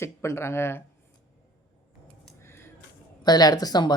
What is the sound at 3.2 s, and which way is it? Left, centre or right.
Speech, left.